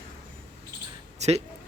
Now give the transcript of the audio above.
ఛీ.